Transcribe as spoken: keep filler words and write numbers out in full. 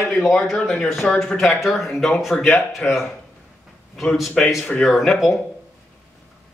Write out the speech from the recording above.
Slightly larger than your surge protector, and don't forget to include space for your nipple.